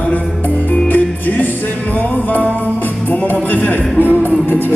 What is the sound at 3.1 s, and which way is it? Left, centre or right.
Music, left.